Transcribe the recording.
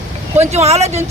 కొంచెం ఆలోచించు.